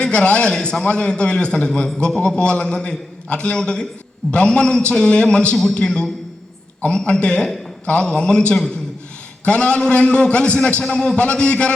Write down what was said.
ఇంకా రాయాలి. సమాజం ఎంతో విలువిస్తుంది గొప్ప గొప్ప వాళ్ళందరినీ అట్లనే ఉంటుంది. బ్రహ్మ నుంచెల్లే మనిషి పుట్టిండు అంటే కాదు, అమ్మ నుంచెల్లి పుట్టిండు. కణాలు రెండు కలిసిన క్షణము ఫలదీకరణ.